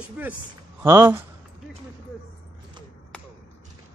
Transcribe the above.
ها؟